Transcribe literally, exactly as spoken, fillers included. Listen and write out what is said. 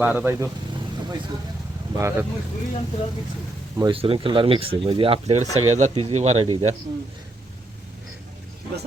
भारत आहे तो भारत म्हैसूर खिल्लार मिक्स आहे. म्हणजे आपल्याकडे सगळ्या जातीची व्हरायटी त्या.